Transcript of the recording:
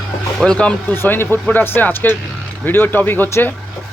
Welcome to Sohini food প্রোডাক্টসে। আজকের video topic হচ্ছে